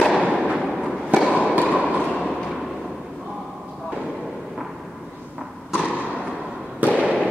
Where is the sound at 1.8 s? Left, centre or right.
Left.